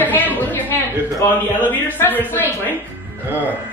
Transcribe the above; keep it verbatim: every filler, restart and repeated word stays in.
Your hand, with your hand. On the elevator, see where it says plank? Uh.